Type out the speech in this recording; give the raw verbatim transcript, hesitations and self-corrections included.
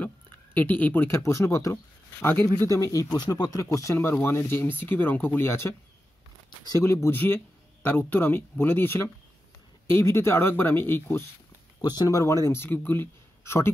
এটি এই পরীক্ষার প্রশ্নপত্র। আগের ভিডিওতে আমি এই প্রশ্নপত্রে কোশ্চেন নাম্বার ওয়ানের যে এমসিকিউবের অঙ্কগুলি আছে সেগুলি বুঝিয়ে তার উত্তর আমি বলে দিয়েছিলাম। এই ভিডিওতে আরও একবার আমি এই কোশ্চেন নাম্বার ওয়ানের এমসিকিউগুলি সঠিক।